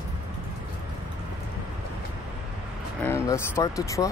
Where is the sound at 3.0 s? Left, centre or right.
Centre.